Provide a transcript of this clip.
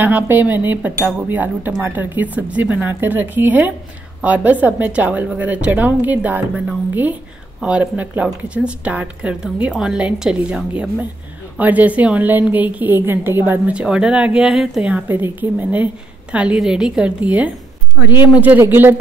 यहाँ पे मैंने पत्ता गोभी आलू टमाटर की सब्ज़ी बनाकर रखी है और बस अब मैं चावल वगैरह चढ़ाऊँगी, दाल बनाऊँगी और अपना cloud kitchen start कर दूँगी। ऑनलाइन चली जाऊँगी अब मैं। और जैसे ऑनलाइन गई कि 1 घंटे के बाद मुझे ऑर्डर आ गया है, तो यहाँ पे देखिए मैंने थाली रेडी कर दी है। और ये मुझे रेगुलर।